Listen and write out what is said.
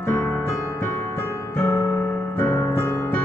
(no speech)